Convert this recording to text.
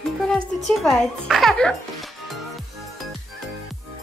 Nicolas, tu ce faci?